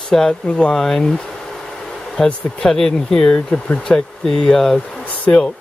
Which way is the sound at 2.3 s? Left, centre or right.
Left.